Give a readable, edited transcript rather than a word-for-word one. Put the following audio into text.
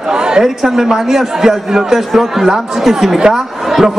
Έριξαν με μανία στους διαδηλωτές πρώτου λάμψη και χημικά.